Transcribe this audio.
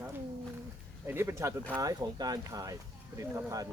อันนี้เป็นฉากสุดท้ายของการถ่ายผลิตภัณฑ์